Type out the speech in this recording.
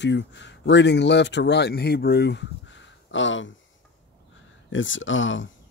If you're reading left to right in Hebrew, it's